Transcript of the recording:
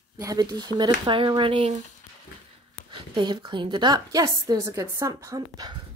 They have a dehumidifier running. They have cleaned it up. Yes, there's a good sump pump.